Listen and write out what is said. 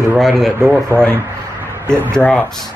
The right of that door frame, it drops.